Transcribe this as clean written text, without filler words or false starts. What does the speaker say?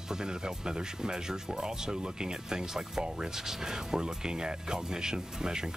Preventative health measures. We're also looking at things like fall risks. We're looking at cognition, measuring